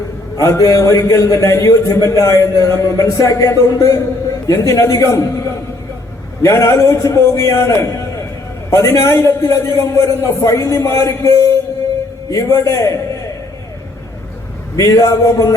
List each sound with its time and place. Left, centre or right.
0.3 s a man's voice: left
6.4 s a man's voice: left
14.8 s a man's voice: left